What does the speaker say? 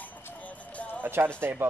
I try to stay above.